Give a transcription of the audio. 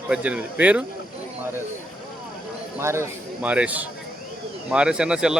18. పేరు? మారేష్. మారేష్. మారేష్ అన్న సెల్.